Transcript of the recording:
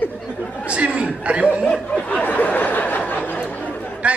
See me, ari mu.